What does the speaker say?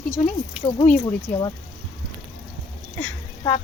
কিছু নেই, তো ঘুমিয়ে পড়েছি আবার।